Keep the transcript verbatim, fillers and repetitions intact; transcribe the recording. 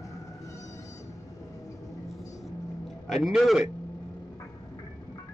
I knew it.